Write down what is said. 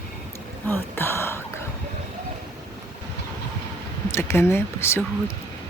Отак. Таке небо сьогодні.